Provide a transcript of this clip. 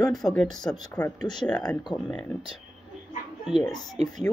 Don't forget to subscribe, to share and comment. Yes, if you